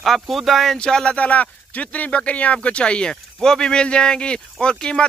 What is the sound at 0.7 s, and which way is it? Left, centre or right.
Speech, centre.